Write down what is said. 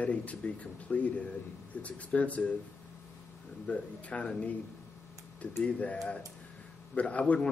Ready to be completed. It's expensive, but you kind of need to do that. But I wouldn't want